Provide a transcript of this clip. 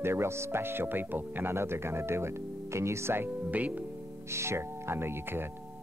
They're real special people, and I know they're going to do it. Can you say beep? Sure, I knew you could.